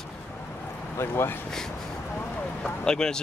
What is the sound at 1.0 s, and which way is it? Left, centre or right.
Speech, left.